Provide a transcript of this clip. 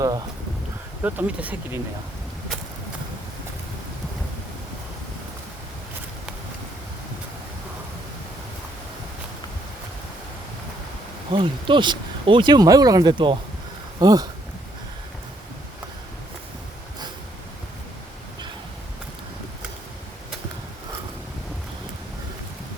이것도 밑에 새길이네요. 또, 오, 제법 많이 올라가는데 또.